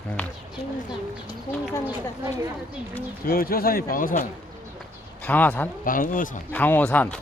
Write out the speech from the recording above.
저 산이 방어산. 방아산? 방어산. 방어산.